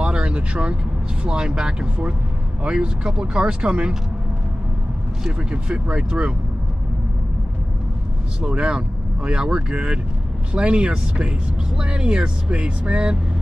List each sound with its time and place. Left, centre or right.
0.0 s vehicle: right
1.2 s speech: right
5.7 s speech: right
8.5 s speech: right